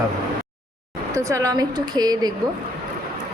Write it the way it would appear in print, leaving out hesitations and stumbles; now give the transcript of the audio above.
তো চলো আমি একটু খেয়ে দেখব।